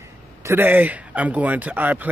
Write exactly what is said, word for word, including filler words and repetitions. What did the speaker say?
Today, I'm going to iPlay.